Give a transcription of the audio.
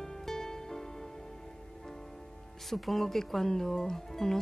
Supongo que cuando uno